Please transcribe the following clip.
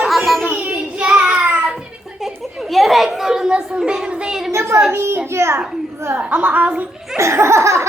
Yiyeceğim. Yemek zorundasın. Benim zehirimi Tamam, yiyeceğim. Ama ağzın.